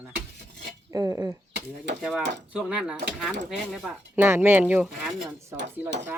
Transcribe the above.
เออ เหลืออยู่ แต่ว่าช่วงนั้นน่ะ อาหารบ่แพงเด้ป้า นั่นแม่นอยู่ อาหารนั่นสอบ 420